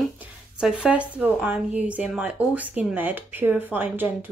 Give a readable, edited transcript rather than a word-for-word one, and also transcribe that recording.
So first of all, I'm using my All SkinMed Purifying Gentle